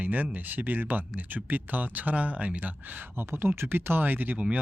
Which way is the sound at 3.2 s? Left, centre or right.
Right.